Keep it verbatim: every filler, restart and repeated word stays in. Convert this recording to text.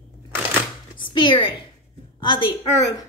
Spirit of the earth.